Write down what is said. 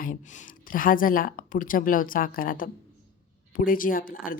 आहे. तर हा झाला पुढच्या ब्लाऊजचा आकार. आता पुढे जे आपण अर्धा